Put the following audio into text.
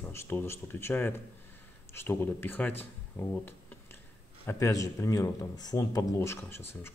Что за что отвечает, что куда пихать. Вот. Опять же, к примеру, там фон подложка. Сейчас я немножко.